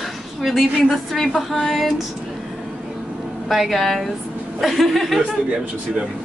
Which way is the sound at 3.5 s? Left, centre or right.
Centre.